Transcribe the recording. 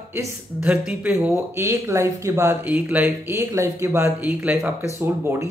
इस धरती पे हो, एक लाइफ के बाद एक लाइफ, एक लाइफ के बाद एक लाइफ, आपका सोल बॉडी।